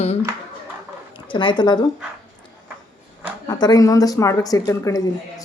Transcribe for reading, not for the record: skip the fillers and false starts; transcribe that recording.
ಚೆನ್ನಾಯ್ತಲ್ಲ ಅದು. ಆ ಥರ ಇನ್ನೊಂದಷ್ಟು ಮಾಡ್ಬೇಕು ಸೆಟ್ ಅಂದ್ಕೊಂಡಿದ್ದೀನಿ.